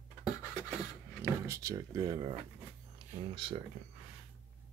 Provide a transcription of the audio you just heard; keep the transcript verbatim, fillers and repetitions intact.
Let's check that out. One second.